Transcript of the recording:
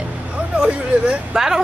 I don't know where you live at. But I don't.